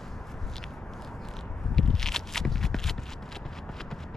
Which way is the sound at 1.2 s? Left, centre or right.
Centre.